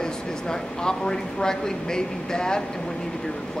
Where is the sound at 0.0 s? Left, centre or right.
Centre.